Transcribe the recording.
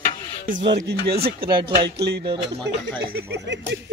Is working as a dry cleaner.